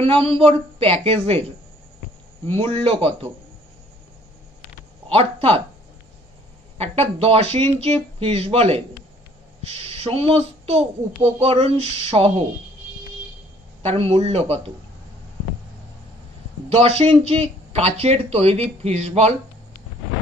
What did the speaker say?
নম্বর প্যাকেজের মূল্য কত? অর্থাৎ একটা 10 ইঞ্চি ফিশবলের সমস্ত উপকরণ সহ তার মূল্য কত? 10 ইঞ্চি কাচের তৈরি ফিশবল।